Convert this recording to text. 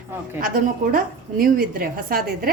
ಅದನ್ನು ಕೂಡ ನೀವು ಇದ್ರೆ, ಹೊಸದಿದ್ರೆ.